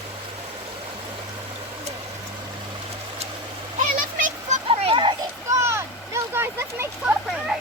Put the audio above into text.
Hey, let's make footprints. The bird is gone. No, guys, let's make footprints.